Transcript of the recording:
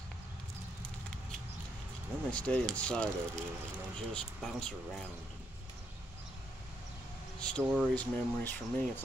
And then they stay inside of you and they just bounce around. Stories, memories. For me, it's